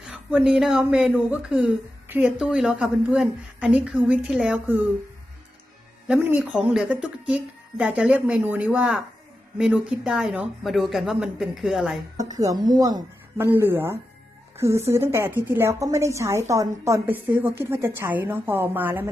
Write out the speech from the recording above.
วันนี้นะคะเมนูก็คือเคลียร์ตู้แล้วค่ะเพื่อนๆ อันนี้คือ week ที่แล้วคือ แล้วมันมีของเหลือกระจุกจิกดาจะเรียกเมนูนี้ว่าเมนูคิดได้เนาะมาดูกันว่ามันเป็นคืออะไรมะเขือม่วงมันเหลือ คือซื้อตั้งแต่อาทิตย์ที่แล้วก็ไม่ได้ใช้ตอนไปซื้อก็คิดว่าจะใช้เนาะพอมาแล้วมัน